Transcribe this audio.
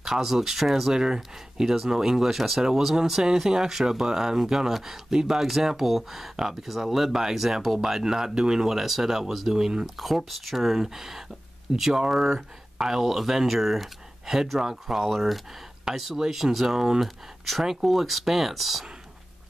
Kozilek's Translator. He doesn't know English. I said I wasn't going to say anything extra, but I'm going to lead by example because I led by example by not doing what I said I was doing. Corpse Churn, Jar Isle Avenger, Hedron Crawler, Isolation Zone, Tranquil Expanse.